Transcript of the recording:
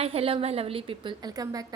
Hi, hello my lovely people, welcome back.